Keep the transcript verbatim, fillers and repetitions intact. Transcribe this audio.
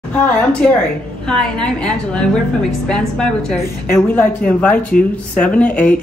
Hi, I'm Terry. Hi, and I'm Angela. We're from Expanse Bible Church. And we'd like to invite you seven to eight.